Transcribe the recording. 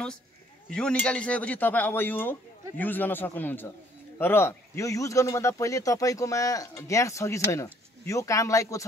यो निकालिसकेपछि तपाईँ अब यो युज गर्न सक्नुहुन्छ। र यो युज गर्नुभन्दा पहिले तपाईँकोमा ग्यास छ कि छैन, यो काम लागेको छ।